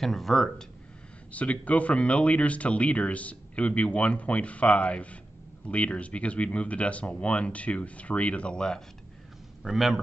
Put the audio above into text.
Convert. So to go from milliliters to liters, it would be 1.5 liters because we'd move the decimal 1, 2, 3 to the left. Remember,